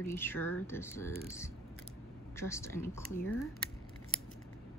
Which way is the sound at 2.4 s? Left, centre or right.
Centre.